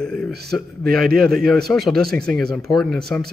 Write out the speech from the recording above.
The idea that, you know, social distancing is important in some